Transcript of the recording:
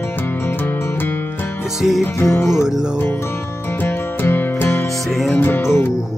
Yes, if you would, Lord, send the boat.